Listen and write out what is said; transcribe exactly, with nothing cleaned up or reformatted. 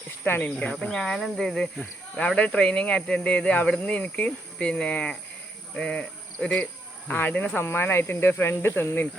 ഇഷ്ടമാണ് എനിക്ക്. അപ്പം ഞാൻ എന്ത് ചെയ്ത്, അവിടെ ട്രെയിനിങ് അറ്റൻഡ് ചെയ്ത് അവിടുന്ന് എനിക്ക് പിന്നെ ഏഹ്, ഒരു ആടിനെ സമ്മാനമായിട്ട് എന്റെ ഫ്രണ്ട് തന്നു എനിക്ക്.